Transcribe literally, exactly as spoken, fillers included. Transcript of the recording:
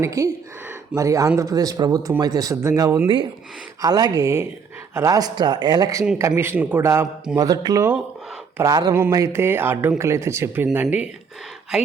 మరి ఆంధ్రప్రదేశ్ ప్రభుత్వం అయితే సిద్ధంగా ఉంది. అలాగే రాష్ట్ర ఎలక్షన్ కమిషన్ కూడా మొదట్లో ప్రారంభమైతే అడ్డంకులు అయితే చెప్పిందండి.